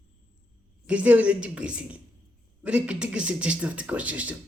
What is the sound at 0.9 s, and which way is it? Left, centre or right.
Speech, centre.